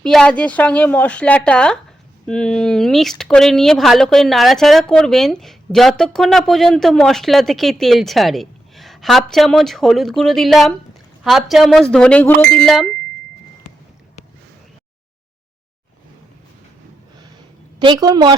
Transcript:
পেঁয়াজের সঙ্গে মশলাটা মিক্সড করে নিয়ে ভালো করে নাড়াচাড়া করবেন যতক্ষণ না পর্যন্ত মশলা থেকে তেল ছাড়ে। হাফ চামচ হলুদ গুঁড়ো দিলাম, হাফ চামচ ধনে গুঁড়ো দিলাম। দেখুন।